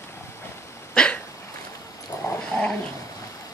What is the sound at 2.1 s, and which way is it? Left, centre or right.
Dog, left.